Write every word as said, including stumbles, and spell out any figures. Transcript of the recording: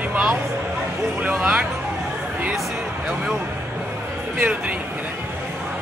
Animal, vulgo Leonardo, e esse é o meu primeiro drink, né?